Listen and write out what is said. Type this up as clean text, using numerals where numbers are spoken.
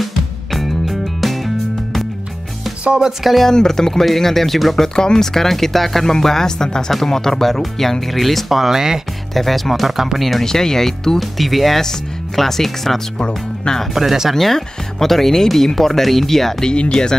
Sobat sekalian, bertemu kembali dengan tmcblog.com. Sekarang kita akan membahas tentang satu motor baru yang dirilis oleh TVS Motor Company Indonesia, yaitu TVS Classic 110. Nah, pada dasarnya motor ini diimpor dari India. Di India sana.